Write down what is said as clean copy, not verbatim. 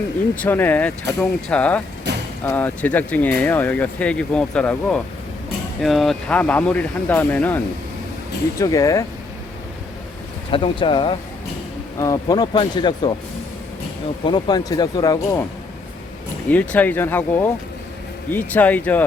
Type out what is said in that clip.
인천의 자동차 제작증이에요. 여기가 세기공업사라고 다 마무리를 한 다음에는 이쪽에 자동차 번호판 제작소, 번호판 제작소라고 1차 이전하고 2차 이전.